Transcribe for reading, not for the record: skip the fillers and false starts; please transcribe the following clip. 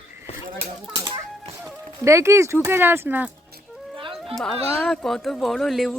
দেখিস ঢুকে যাস না। বাবা কত বড় লেবু।